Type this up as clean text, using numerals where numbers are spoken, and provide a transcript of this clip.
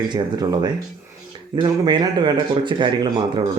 ചേർത്തിട്ടുള്ളത്. ഇനി നമുക്ക് മെയിനായിട്ട് വേണ്ട കുറച്ച് കാര്യങ്ങൾ മാത്രമേ ഉള്ളൂ.